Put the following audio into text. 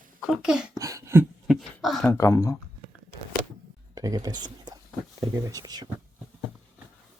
그렇게. 잠깐만. 베개 뺐습니다. 베개 빼십시오.